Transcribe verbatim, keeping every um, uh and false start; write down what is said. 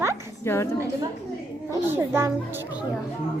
Bak. Gördüm. Bak şuradan çıkıyor.